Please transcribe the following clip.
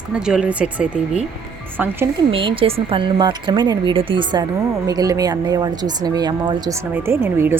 Jewellery sets అయితే ఇవి. ఫంక్షన్కి మేము చేసిన పనులు మాత్రమే నేను వీడియో తీసాను. మిగిలినవి అన్నయ్య వాళ్ళు చూసినవి, అమ్మ వాళ్ళు చూసినవి అయితే నేను వీడియోస్.